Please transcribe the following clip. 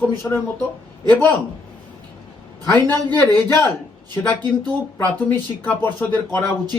কমিশনের মতো, এবং ফাইনাল যে রেজাল্ট সেটা কিন্তু প্রাথমিক শিক্ষা পর্ষদের করা উচিত।